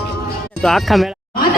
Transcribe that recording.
તો આખા મેળા.